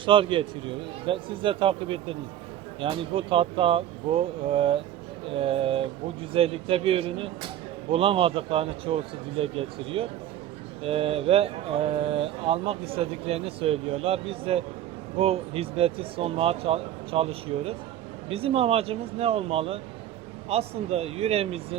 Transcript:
Getiriyor. Siz de takip ettiniz. Yani bu tatta, bu güzellikte bir ürünü bulamadıklarını çoğusu dile getiriyor. Ve almak istediklerini söylüyorlar. Biz de bu hizmeti sunmaya çalışıyoruz. Bizim amacımız ne olmalı? Aslında yüreğimizin